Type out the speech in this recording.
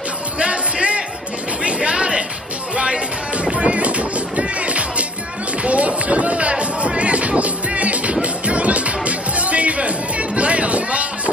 That's it. We got it. Right. Four to the left. Stephen, they are.